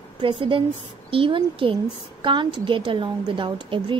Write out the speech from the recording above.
Presidents, even kings, can't get along without every